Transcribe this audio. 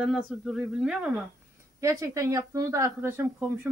Nasıl duruyor bilmiyorum ama gerçekten yaptığımı da arkadaşım, komşum.